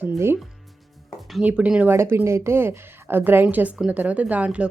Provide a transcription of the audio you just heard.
ఇప్పుడు నేను వడపిండి అయితే గ్రైండ్ చేసుకున్న తర్వాత దాంట్లో.